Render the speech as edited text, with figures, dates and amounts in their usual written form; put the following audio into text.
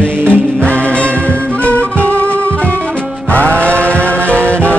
Man. I am an